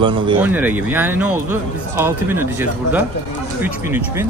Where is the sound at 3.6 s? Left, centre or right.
Centre.